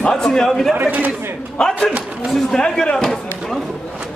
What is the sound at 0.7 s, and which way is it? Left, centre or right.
Speech, right.